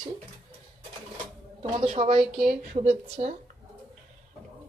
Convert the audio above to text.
তোমাদের সবাইকে শুভেচ্ছা।